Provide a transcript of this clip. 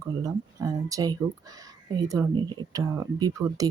করলাম। যাই হোক, এই ধরনের একটা বিপদ।